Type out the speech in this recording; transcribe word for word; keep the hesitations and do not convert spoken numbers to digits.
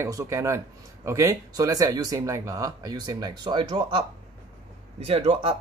Also can one. Okay, so let's say I use same length lah. I use same length. So I draw up. You see, I draw up.